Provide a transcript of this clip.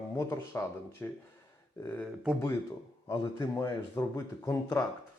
Motorschaden чи побито. Але ти маєш зробити контракт.